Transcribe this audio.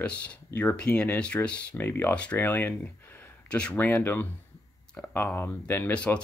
European Istrus, maybe Australian, just random. Then